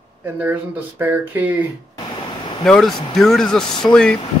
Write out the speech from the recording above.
And there isn't a spare key. Notice dude is asleep.